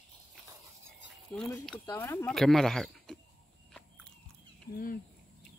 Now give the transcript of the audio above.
ලුණු මිරිස් කුත් ආව නම් මරු. කැමරා.